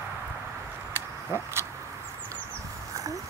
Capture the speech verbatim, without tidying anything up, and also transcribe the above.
Bra.